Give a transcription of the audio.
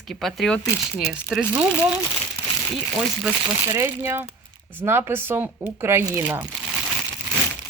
Такі патріотичні з тризубом. І ось безпосередньо з написом "Україна".